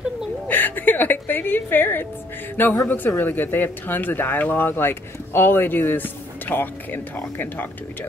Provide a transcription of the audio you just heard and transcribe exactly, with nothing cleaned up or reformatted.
Like, they need parents. No, her books are really good. They have tons of dialogue. Like, all they do is talk and talk and talk to each other.